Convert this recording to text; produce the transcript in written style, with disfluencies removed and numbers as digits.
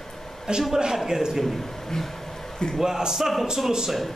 أشوف ولا حد جالس جنبي، والصف مقسوم نصين.